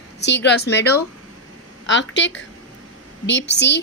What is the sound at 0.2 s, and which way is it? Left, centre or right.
A woman's voice, left.